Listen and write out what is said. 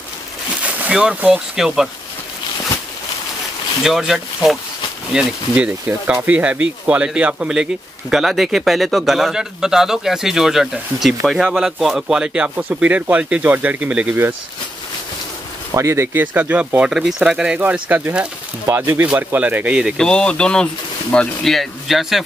Pure fox के ऊपर, georgette fox. ये देखिए, ये देखिए काफी हैवी क्वालिटी आपको मिलेगी। गला देखिए पहले तो गला जॉर्जेट बता दो कैसी जॉर्जेट है जी, बढ़िया वाला क्वालिटी आपको superior quality georgette की मिलेगी व्यूअर्स। और ये देखिए इसका जो है बॉर्डर भी इस तरह का रहेगा और इसका जो है बाजू भी वर्क वाला रहेगा। ये देखिए दोनों बाजू, ये जैसे।